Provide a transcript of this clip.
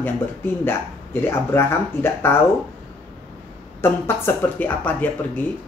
Yang bertindak. Jadi Abraham tidak tahu tempat seperti apa dia pergi.